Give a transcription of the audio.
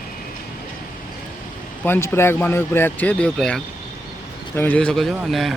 પંચપ્રયાગમાંનો એક પ્રયાગ છે દેવપ્રયાગ, તમે જોઈ શકો છો. અને